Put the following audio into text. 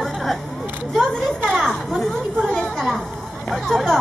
上手ですから、餅つきプロですから、ちょっと。